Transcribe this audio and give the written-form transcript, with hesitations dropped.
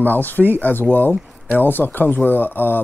Mousefeet as well. It also comes with a